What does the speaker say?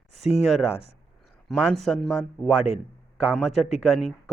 सिंह रास, मान सन्मान वाढेल. कामाच्या ठिकाणी.